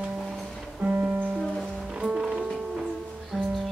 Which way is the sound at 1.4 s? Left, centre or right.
Centre.